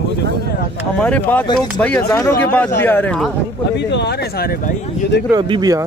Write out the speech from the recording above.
हमारे बाद लोग भाई अजानों के बाद भी आ रहे हैं लोग। अभी तो आ रहे हैं सारे भाई, ये देख रहे हो अभी भी आ।